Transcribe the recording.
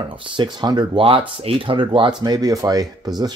I don't know, 600 watts, 800 watts maybe if I position.